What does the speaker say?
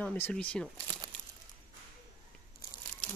Mais celui-ci non.